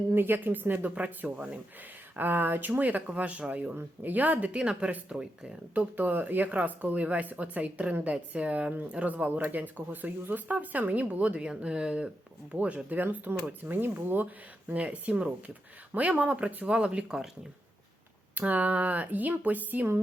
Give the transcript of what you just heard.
Якимсь недопрацьованим. Чому я так вважаю? Я дитина перестройки. Тобто, якраз коли весь оцей трендець розвалу Радянського Союзу стався, мені було Боже, в 90-му році мені було 7 років. Моя мама працювала в лікарні. Їм по 7